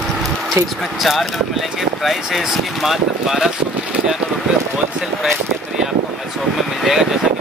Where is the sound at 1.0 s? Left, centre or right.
Centre.